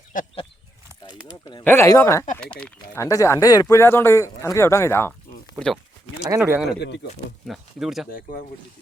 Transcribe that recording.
കൈ നോക്കണേ. ഏ, കൈ നോക്കണേ. എന്റെ ചെരുപ്പില്ലാത്തതുകൊണ്ട് എനിക്ക് ചവിട്ടാൻ കഴിയില്ല. ആ, പിടിച്ചോ. അങ്ങനെ പിടി, അങ്ങനെ പിടി. എന്നാ, ഇത് പിടിച്ചോ. ബാക്ക് ഭാഗം പിടിച്ചിട്ട്.